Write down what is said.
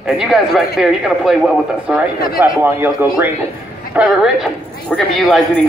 And you guys back there, you're going to play well with us, all right? You're going to clap along, yell, go green. Private Rich, we're going to be utilizing these.